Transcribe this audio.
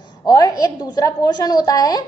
और एक दूसरा पोर्शन होता है।